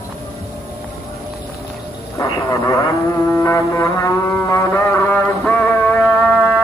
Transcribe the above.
Asyhadu anna Muhammadar Rasulullah.